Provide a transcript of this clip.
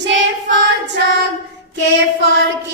J for jug, K for